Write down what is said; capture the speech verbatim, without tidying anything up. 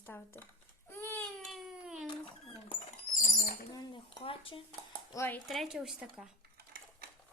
Ставити. Ні, ні, ні, не хочу. Вона не хоче. Ой, третя ось така.